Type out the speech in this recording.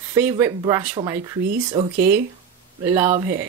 Favorite brush for my crease, okay? Love her.